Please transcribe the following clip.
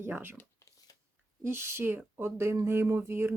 В'яжемо. І ще один неймовірний.